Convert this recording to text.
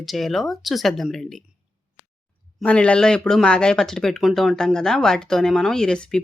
చేయాలో చూసేద్దాం రండి. మన ఇళ్లలో ఎప్పుడు మాగాయ పచ్చడి పెట్టుకుంటూ ఉంటాం కదా, వాటితోనే మనం ఈ రెసిపీ.